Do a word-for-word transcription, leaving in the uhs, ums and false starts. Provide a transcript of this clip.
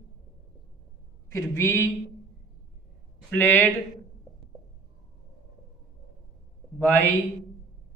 फिर be played by.